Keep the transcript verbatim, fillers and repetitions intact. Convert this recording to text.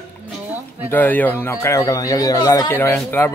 No. Entonces yo no creo que la Nayeli de verdad le quiera entrar.